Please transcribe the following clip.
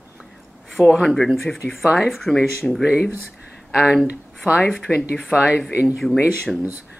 455 cremation graves and 525 inhumations